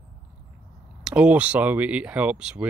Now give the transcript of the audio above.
Also, it helps